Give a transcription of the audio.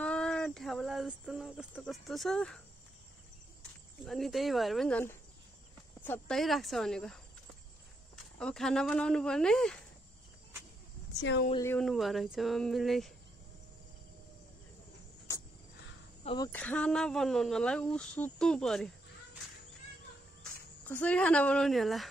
ठ्याउला जस्तो न कस्तो कस्तो छ, अनि त्यही भएर पनि झन् सत्तै राख्छ भनेको। अब खाना बनाउनु पर्ने, च्याउ ल्याउनु भयो रहेछ मम्मीले। अब खाना बनाउनलाई ऊ सुत्नु पर्यो, कसरी खाना बनाउने होला?